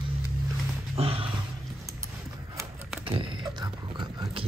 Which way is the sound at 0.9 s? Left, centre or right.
Centre.